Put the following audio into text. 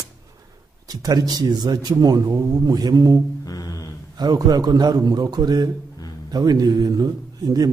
Kitari cyiza cy'umuntu w'umuhemu, ariko kubera ko ntari umurokore, ndabona ibi bintu indirimbo.